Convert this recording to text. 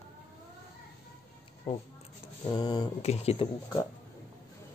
Okey, kita buka.